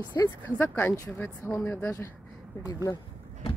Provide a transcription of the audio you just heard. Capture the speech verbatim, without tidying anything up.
Енисейск заканчивается, вон ее даже видно.